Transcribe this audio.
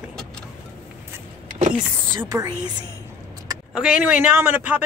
He's super easy. Okay, anyway, now I'm gonna pop